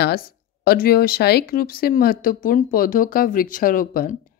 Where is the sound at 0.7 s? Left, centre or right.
Left.